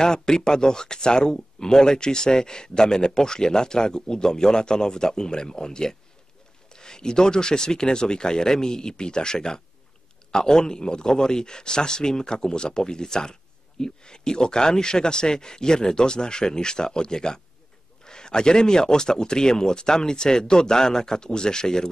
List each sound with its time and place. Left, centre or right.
0.0 s speech: centre